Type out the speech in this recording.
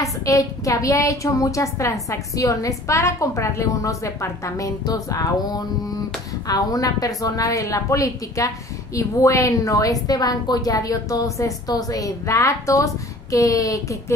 Que había hecho muchas transacciones para comprarle unos departamentos a una persona de la política. Y bueno, este banco ya dio todos estos datos que